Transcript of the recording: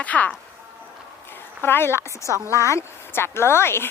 ค่ะ ไร่ละ 12 ล้านจัดเลย